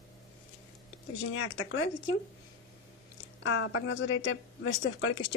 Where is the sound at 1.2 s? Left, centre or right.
Left.